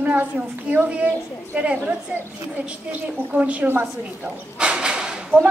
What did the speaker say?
Gymnázium v Kyjově, které v roce 1934 ukončil maturitou. Po